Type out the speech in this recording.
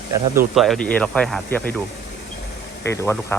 แต่ถ้าดูตัว LDA เราค่อยหาเทียบให้ดู หรือว่าลูกค้า